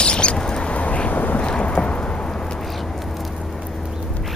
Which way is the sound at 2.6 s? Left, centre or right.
Centre.